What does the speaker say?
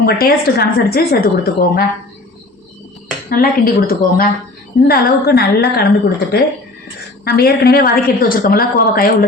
உங்கள் டேஸ்ட்டுக்கு அனுசரித்து சேர்த்து கொடுத்துக்கோங்க. நல்லா கிண்டி கொடுத்துக்கோங்க. இந்த அளவுக்கு நல்லா கலந்து கொடுத்துட்டு நம்ம ஏற்கனவே வதக்கி எடுத்து வச்சுருக்கோம்ல கோவக்காயை உள்ள.